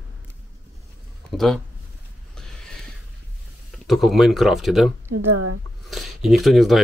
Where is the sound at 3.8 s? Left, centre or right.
Centre.